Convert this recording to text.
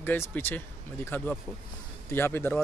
Guys पीछे मैं दिखा दूँ आपको, तो यहाँ पे दरवाज़ा।